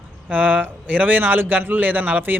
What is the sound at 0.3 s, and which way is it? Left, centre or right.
A man's voice, right.